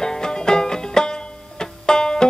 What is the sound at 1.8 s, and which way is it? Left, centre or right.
Banjo, centre.